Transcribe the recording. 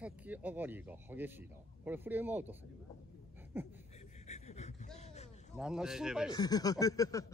先上がりが激しいな。これフレームアウトする。何の心配よ。